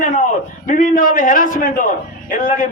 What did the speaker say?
বিভিন্নভাবে হ্যারাসমেন্ট হর। এর লাগে।